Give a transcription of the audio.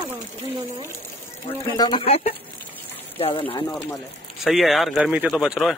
ठंडा ना है, ज्यादा ना है, नॉर्मल है। सही है यार, गर्मी से तो बच रहा है।